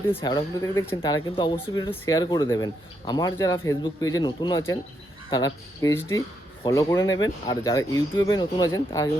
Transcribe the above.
শেওড়াফুলি থেকে দেখছেন তারা কিন্তু অবশ্যই ভিডিওটা শেয়ার করে দেবেন। আমার যারা ফেসবুক পেজে নতুন আছেন তারা পেজটি ফলো করে নেবেন, আর যারা ইউটিউবে নতুন আছেন তারা কিন্তু